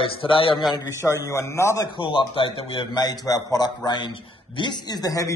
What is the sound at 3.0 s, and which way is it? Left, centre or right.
A man's voice, left.